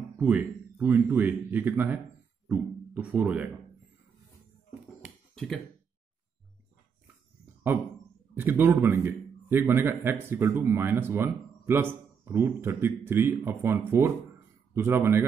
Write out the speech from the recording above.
2a, 2 into a, a कितना है 2, तो 4 हो जाएगा। ठीक है, अब इसके दो रूट बनेंगे, एक बनेगा x equal to -1 plus root 33 upon 4, दूसरा बनेगा।